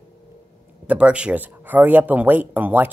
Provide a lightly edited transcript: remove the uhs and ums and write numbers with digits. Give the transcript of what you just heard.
The Berkshires, hurry up and wait and watch.